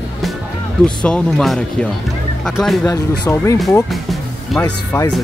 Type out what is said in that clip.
Do sol no mar aqui, ó. A claridade do sol bem pouco, mas faz